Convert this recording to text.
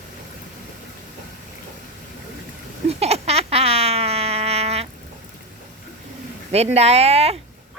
เป็นได